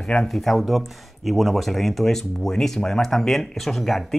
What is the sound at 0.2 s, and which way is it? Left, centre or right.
Speech, centre.